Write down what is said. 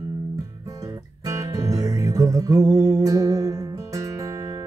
Where you gonna go?